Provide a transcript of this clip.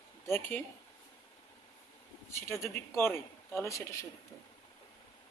দেখে, সেটা যদি করে তাহলে সেটা সত্য।